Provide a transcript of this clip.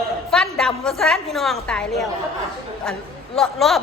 ฟันดำว่าซั่นพี่น้องตายแล้ว อันรอบ